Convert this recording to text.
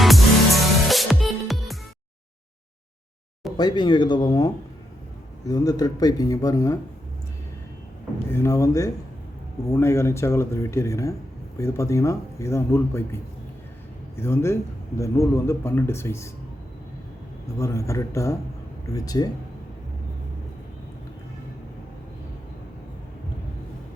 Piping வைக்கிறத பார்ப்போம். இது வந்து த்ரெட் பைப்பிங்க பாருங்கள். இது நான் வந்து ஒரு 1.25 இன்ச் அகலத்தில் வெட்டியிருக்கிறேன். இப்போ இது பார்த்திங்கன்னா இதுதான் நூல் பைப்பிங். இது வந்து இந்த நூல் வந்து 12 சைஸ். இது பாருங்கள், கரெக்டாக வச்சு.